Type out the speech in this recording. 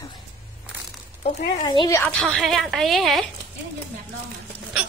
OK អានេះវាអត់ថោះហេអត់អីទេហ៎? អេយកសម្រាប់ដង។